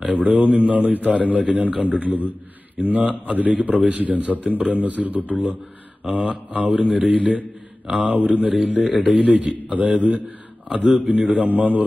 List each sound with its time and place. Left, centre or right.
0.0 s a man's voice: right